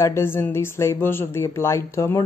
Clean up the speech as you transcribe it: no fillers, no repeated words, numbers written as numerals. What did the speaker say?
That is in the syllabus of the Applied Thermodynamics.